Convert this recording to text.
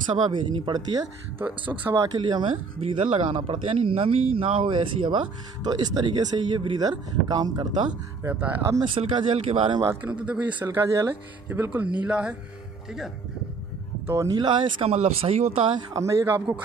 हवा भेजनी पड़ती है, तो शुष्क हवा के लिए हमें ब्रीदर लगाना पड़ता है, यानी नमी ना हो ऐसी हवा। तो इस तरीके से ये ब्रीदर काम करता रहता है। अब मैं सिलिका जेल के बारे में बात करूँ तो देखो ये सिलिका जेल है, ये बिल्कुल नीला है, ठीक है, तो नीला है इसका मतलब सही होता है। अब मैं एक आपको